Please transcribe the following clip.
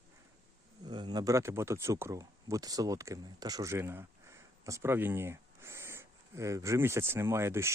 Набирати багато цукру, бути солодкими та шожина. Насправді ні. Вже місяць немає дощів.